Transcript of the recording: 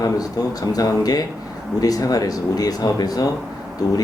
하면서도 감상한 게 우리 생활에서, 우리의 사업에서 또 우리.